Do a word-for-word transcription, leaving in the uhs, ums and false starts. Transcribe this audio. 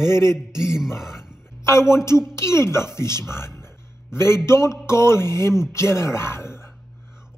Headed demon. I want to kill the fishman. They don't call him General.